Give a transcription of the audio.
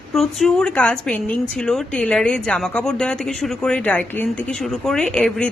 প্রচুর কাজ পেন্ডিং ছিল, টেলারে জামা কাপড় দেওয়া থেকে শুরু করে ড্রাই ক্লিন থেকে শুরু করে।